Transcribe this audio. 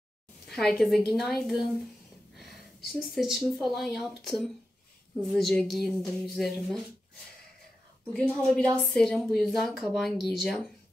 Herkese günaydın. Şimdi saçımı falan yaptım. Hızlıca giyindim üzerime. Bugün hava biraz serin. Bu yüzden kaban giyeceğim.